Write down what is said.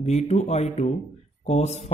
V2 I2 cos.